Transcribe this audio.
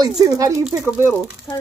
Two. How do you pick a middle?